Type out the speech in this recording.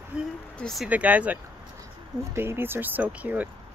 Do you see the guys like, these babies are so cute.